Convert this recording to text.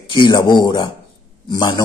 Chi lavora ma non.